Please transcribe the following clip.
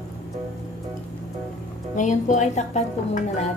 Ngayon po ay takpan po muna natin.